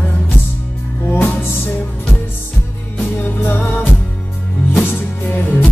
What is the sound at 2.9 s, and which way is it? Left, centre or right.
Music, left.